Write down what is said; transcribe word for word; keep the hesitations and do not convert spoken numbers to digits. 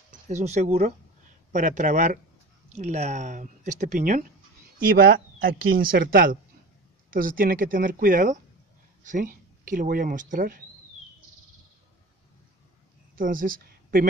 Es un seguro para trabar la, este piñón y va aquí insertado. Entonces tiene que tener cuidado, ¿sí? Aquí lo voy a mostrar. Entonces, primero